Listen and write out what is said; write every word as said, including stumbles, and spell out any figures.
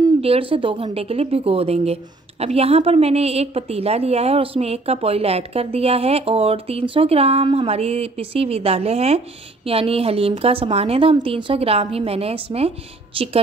डेढ़ से दो घंटे के लिए भिगो देंगे। अब यहाँ पर मैंने एक पतीला लिया है और उसमें एक cup oil add कर दिया है और तीन सौ ग्राम हमारी पिसी हुई दालें हैं, यानी हलीम का सामान है, तो हम तीन सौ ग्राम ही मैंने इसमें चिकन।